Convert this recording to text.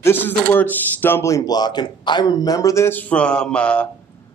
This is the word stumbling block, and I remember this from